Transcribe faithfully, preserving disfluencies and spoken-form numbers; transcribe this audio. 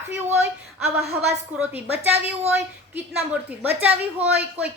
હોય, આવા હવાસખોરોથી બચાવી હોય, કિડનેપરથી બચાવી હોય, કોઈ.